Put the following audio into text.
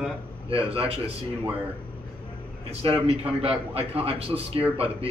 That? Yeah, there's actually a scene where instead of me coming back, I'm so scared by the bee.